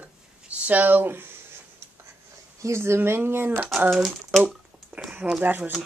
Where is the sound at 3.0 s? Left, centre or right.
Right.